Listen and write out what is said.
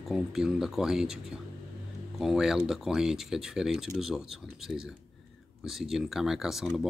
Com o pino da corrente aqui, ó. Com o elo da corrente, que é diferente dos outros. Olha pra vocês verem. Coincidindo com a marcação do